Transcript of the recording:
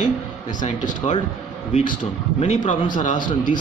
A scientist called Wheatstone. Many problems are asked on these.